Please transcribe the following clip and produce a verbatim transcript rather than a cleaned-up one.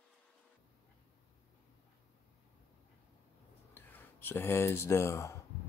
So here's the.